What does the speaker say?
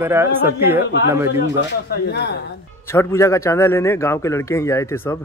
मेरा शक्ति है उतना मैं दूंगा। छठ पूजा का चांदा लेने गांव के लड़के ही आए थे सब।